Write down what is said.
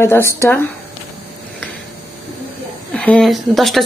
10টা, হ্যাঁ 10টা।